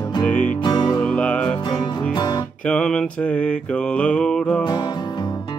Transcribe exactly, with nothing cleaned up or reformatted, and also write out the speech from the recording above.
He'll make your life complete. Come and take a load off.